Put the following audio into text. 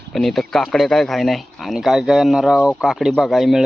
पण इथं काकड्या काय खाय नाही आणि काय काय यांना राव काकडी बघाय मिळत.